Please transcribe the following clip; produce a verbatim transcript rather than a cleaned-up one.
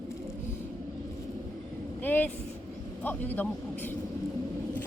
됐어. 어, 여기 너무 곡실.